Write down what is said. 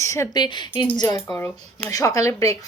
সাথে এনজয় করো। সকালে।